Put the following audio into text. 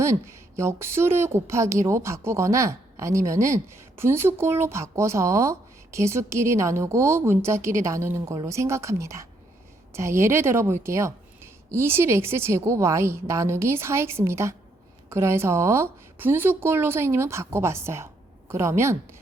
역수를 곱하기로 바꾸거나 아니면은 분수꼴로 바꿔서 계수끼리 나누고 문자끼리 나누는 걸로 생각합니다. 자, 예를 들어 볼게요. 20x제곱 y 나누기 4x입니다. 그래서 분수꼴로 선생님은 바꿔봤어요. 그러면